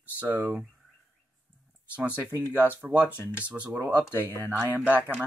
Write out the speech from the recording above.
So, just want to say thank you guys for watching. This was a little update, and I am back at my